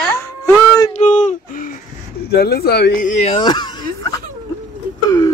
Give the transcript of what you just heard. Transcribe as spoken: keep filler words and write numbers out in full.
Ay, no. Ya lo sabía.